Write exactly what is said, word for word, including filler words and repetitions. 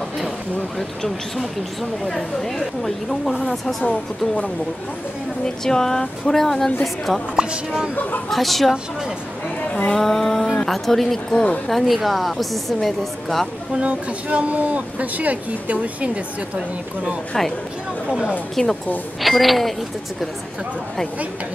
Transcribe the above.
같아요. 뭘 그래도 좀 주워 먹긴 주워 먹어야 되는데 뭔가 이런 걸 하나 사서 고등어랑 먹을까? こんにちは。これは何ですか？柏。柏。あー、あ、鶏肉。何がおすすめですか？この柏も出汁が効いて美味しいんですよ、鶏肉の。はい。キノコも。キノコ。これ一つください。一つ。はい。はい。